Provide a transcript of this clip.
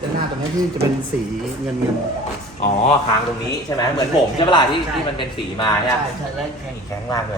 ด้านหน้าตรงนี้ที่จะเป็นสีเงินเงิน อ๋อคางตรงนี้ใช่ไหมเหมือนผมใช่ปะล่ะที่มันเป็นสีมาใช่ไหม ใช่ใช่แล้ว แข้งอีกแข้งล่างด้วย